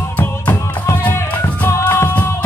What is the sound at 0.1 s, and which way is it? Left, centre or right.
Music, left.